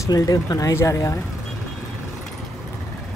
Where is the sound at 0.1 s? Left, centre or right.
Left.